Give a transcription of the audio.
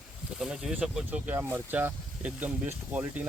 તો તમે જોઈ શકો છો કે આ મરચાં એકદમ બેસ્ટ ક્વોલિટીના.